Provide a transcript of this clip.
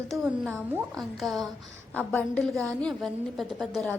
వెళ్తూ ఉన్నాము. ఇంకా ఆ బండులు కానీ అవన్నీ పెద్ద పెద్ద.